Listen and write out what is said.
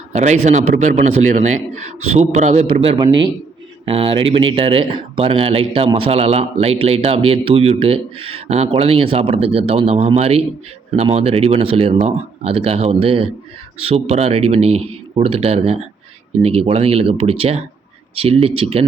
ரைஸை நான் ப்ரிப்பேர் பண்ண சொல்லியிருந்தேன். சூப்பராகவே ப்ரிப்பேர் பண்ணி ரெடி பண்ணிட்டார். பாருங்கள், லைட்டாக மசாலாலாம் லைட்டாக அப்படியே தூவி விட்டு குழந்தைங்க சாப்பிட்றதுக்கு தகுந்த மாதிரி நம்ம வந்து ரெடி பண்ண சொல்லியிருந்தோம். அதுக்காக வந்து சூப்பராக ரெடி பண்ணி கொடுத்துட்டாருங்க. இன்றைக்கி குழந்தைங்களுக்கு பிடிச்ச சில்லி சிக்கன்.